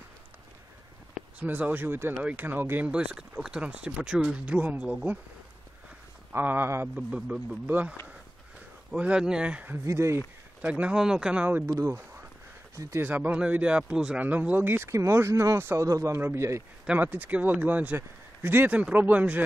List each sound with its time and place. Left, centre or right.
1.4 s speech: right
2.9 s speech: centre
6.3 s speech: right
7.0 s speech: centre
7.6 s speech: right
8.9 s speech: centre
9.8 s a man's voice: right
10.6 s speech: centre
11.6 s a man's voice: right
14.9 s a man's voice: right
17.0 s speech: right